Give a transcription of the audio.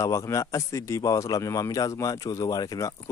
ပါခင်ဗျ။ SCD Power Solar မြန်မာမိသားစုမှကြိုဆိုပါရခင်ဗျ။ အခု